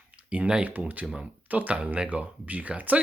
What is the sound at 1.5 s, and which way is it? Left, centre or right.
Speech, right.